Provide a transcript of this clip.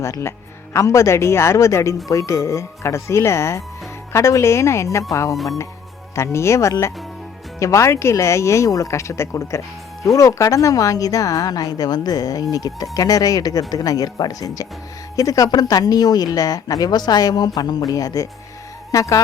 வரல. 50 அடி 60 அடின்னு போயிட்டு கடைசியில் கடவுளே நான் என்ன பாவம் பண்ணேன், தண்ணியே வரல. என் வாழ்க்கையில் ஏன் இவ்வளோ கஷ்டத்தை கொடுக்குறேன்? இவ்வளோ கடனை வாங்கி தான் நான் இதை வந்து இன்றைக்கி கிணறே எடுக்கிறதுக்கு நான் ஏற்பாடு செஞ்சேன். இதுக்கப்புறம் தண்ணியும் இல்லை, நான் விவசாயமும் பண்ண முடியாது. நான்.